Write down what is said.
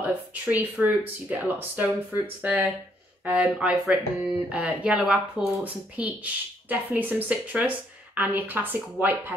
Of tree fruits, you get a lot of stone fruits there. I've written yellow apple, some peach, definitely some citrus, and your classic white pepper.